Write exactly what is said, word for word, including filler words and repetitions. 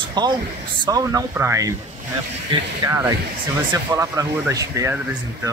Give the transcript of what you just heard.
Só, só o não Prime, né? Porque, cara, se você for lá pra Rua das Pedras, então.